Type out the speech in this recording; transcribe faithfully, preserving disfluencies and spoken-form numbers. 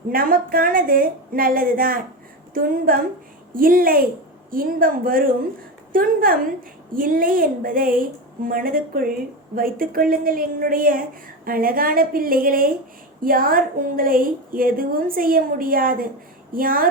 நமக்கானது நல்லதுதான். துன்பம் இல்லை, இன்பம் வரும். துன்பம் இல்லை என்பதை மனதுக்குள் வைத்துக்கொள்ளுங்கள். என்னுடைய அழகான பிள்ளைகளே, யார் உங்களை எதுவும் செய்ய முடியாது. யார்.